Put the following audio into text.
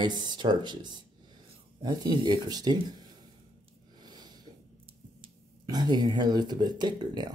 Starches. That seems interesting. I think her hair looks a bit thicker now.